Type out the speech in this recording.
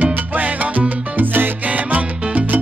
Fuego, se quemó.